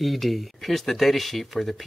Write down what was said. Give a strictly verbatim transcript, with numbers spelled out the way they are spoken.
E D. Here's the datasheet for the